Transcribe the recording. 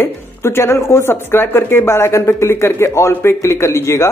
तो चैनल को सब्सक्राइब करके बेल आइकन पे क्लिक करके ऑल पे क्लिक कर लीजिएगा।